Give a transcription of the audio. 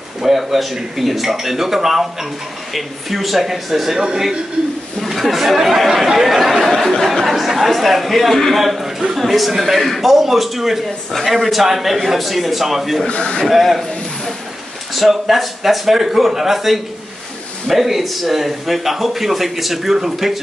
Where should it be and stuff. They look around and in few seconds they say, "Okay, I stand here, we have this in the back." Almost do it every time. Maybe you have seen it, some of you. So that's very good, and I think maybe it's. I hope people think it's a beautiful picture.